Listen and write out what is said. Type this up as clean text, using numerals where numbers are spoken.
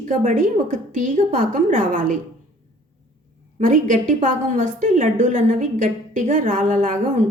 చిక్కబడి ఒక తీగ పాకం రావాలి. మరి గట్టి పాకం వస్తే లడ్డూలు అన్నవి గట్టిగా రాళ్ళలాగా ఉంటాయి.